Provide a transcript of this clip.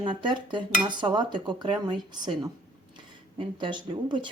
Натерти на салатик окремий сину. Він теж любить.